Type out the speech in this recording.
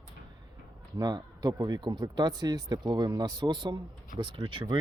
На топовій комплектації з тепловим насосом, безключовий.